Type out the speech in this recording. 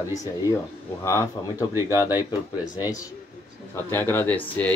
Alice aí, ó. O Rafa, muito obrigado aí pelo presente. Só tenho a agradecer.